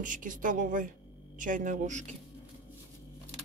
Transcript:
Столовой чайной ложки.